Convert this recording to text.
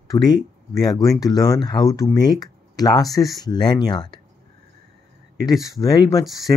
Today we are going to learn how to make glasses lanyard. It is very much